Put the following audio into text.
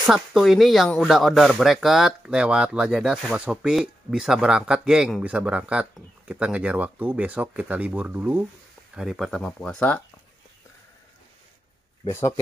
Sabtu ini yang udah order bracket lewat Lazada sama Shopee bisa berangkat, geng, bisa berangkat. Kita ngejar waktu, besok kita libur dulu hari pertama puasa. Besok.